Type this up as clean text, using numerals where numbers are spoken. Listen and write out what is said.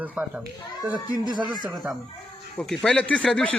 फार थांबलं. तसं 3 दिवसातच सगळं थांबलं. ओके, पहिल्या तिसऱ्या दिवशी.